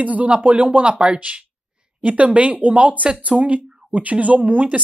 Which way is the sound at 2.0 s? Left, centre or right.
Right.